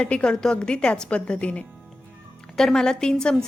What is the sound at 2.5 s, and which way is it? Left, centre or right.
Speech, centre.